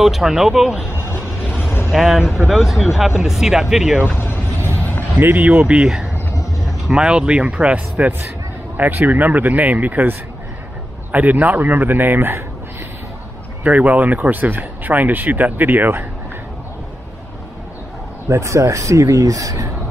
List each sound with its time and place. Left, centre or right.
0.0 s speech: centre
0.8 s a sound: left
1.6 s vehicle: left
1.9 s speech: centre
4.6 s a sound: right
5.3 s speech: centre
5.8 s speech: centre; by 12.4 s right
13.7 s speech: right
18.3 s speech: right